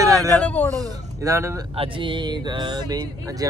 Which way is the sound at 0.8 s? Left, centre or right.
Centre.